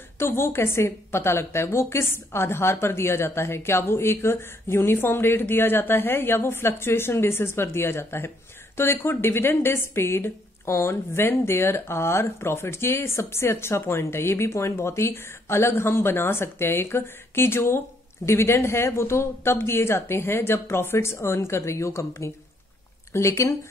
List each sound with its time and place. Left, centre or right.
0.2 s a woman's voice: left